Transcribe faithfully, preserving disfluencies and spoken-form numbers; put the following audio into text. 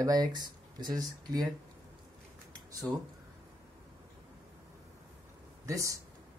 By x. This is clear. So this.